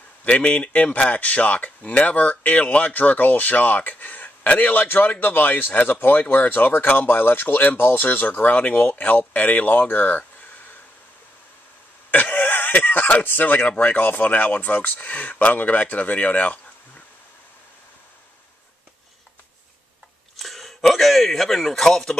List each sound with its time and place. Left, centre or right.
0.2 s speech: left
8.5 s speech: left
12.1 s speech: left
20.3 s a sound: centre